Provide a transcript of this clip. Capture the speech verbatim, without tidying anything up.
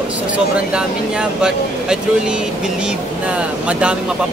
So, sobrang dami niya, but I truly believe na madaming mapap